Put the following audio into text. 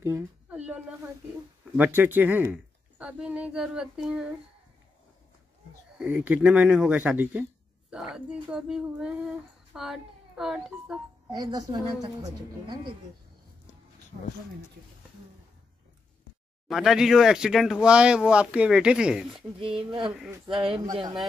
लोनाहा की। बच्चे अच्छे हैं? अभी नहीं, गर्भवती हैं। कितने महीने हो गए शादी के? शादी को भी हुए हैं 8 10 महीने तक हो चुकी है दीदी। माता जी, जो एक्सीडेंट हुआ है वो आपके बेटे थे? जी साहब।